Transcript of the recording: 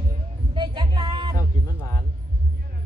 ได้จักล้าน เศร้ากินมันหวาน